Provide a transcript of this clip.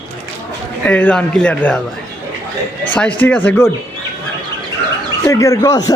এই যান ক্লিয়ার দেখা যায়, সাইজ ঠিক আছে, গুড। একের গছ।